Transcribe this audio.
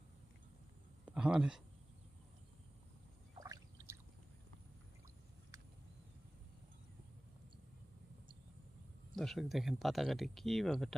দর্শক দেখেন পাতা কাটি কিভাবে।